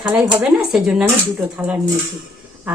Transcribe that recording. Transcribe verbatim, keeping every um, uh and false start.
থালাই হবে না, সেজন্য আমি দুটো থালা নিয়েছি।